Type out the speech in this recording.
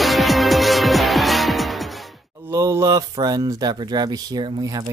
Alola friends, Dapper Drabby here, and we have